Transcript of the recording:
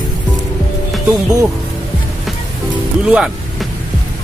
Tumbuh duluan.